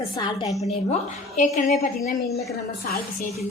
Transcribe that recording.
Salt add பண்ணிடுவோம். ஏற்கனவே பார்த்திங்கன்னா மீல் மேக்கர் நம்ம சால்ட் சேர்த்து.